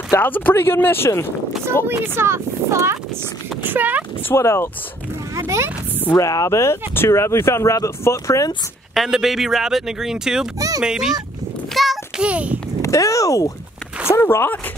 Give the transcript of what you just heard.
That was a pretty good mission. So we saw fox tracks. What else? Rabbits. Rabbit. Two rabbits. We found rabbit footprints and a baby rabbit in a green tube, maybe. Donkey. Ew! Is that a rock?